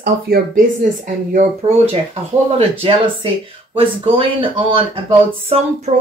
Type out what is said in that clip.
Of your business and your project. A whole lot of jealousy was going on about some